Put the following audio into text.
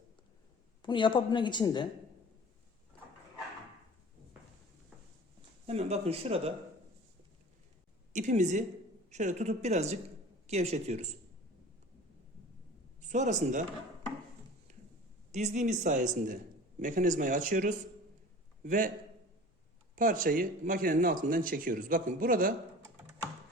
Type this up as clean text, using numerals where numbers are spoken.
Bunu yapabilmek için de hemen bakın şurada ipimizi şöyle tutup birazcık gevşetiyoruz. Sonrasında dizliğimiz sayesinde mekanizmayı açıyoruz ve parçayı makinenin altından çekiyoruz. Bakın burada.